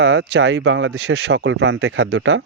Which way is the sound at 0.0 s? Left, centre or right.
Right.